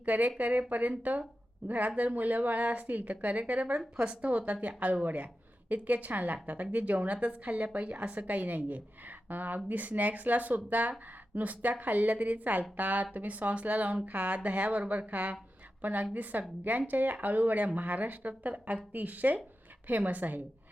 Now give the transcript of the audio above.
करेकरेपर्यंत घरात जर मुलं बाळं असतील तर करेकरेपर्यंत फस्त होतात या आळूवड्या, इतक्या छान लागतात. अगदी जेवणातच खाल्ल्या पाहिजे असं काही नाही आहे. अगदी स्नॅक्सलासुद्धा नुसत्या खाल्ल्या तरी चालतात. तुम्ही सॉसला लावून खा, दह्याबरोबर खा, पण अगदी सगळ्यांच्या या आळूवड्या महाराष्ट्रात तर अतिशय फेमस आहे.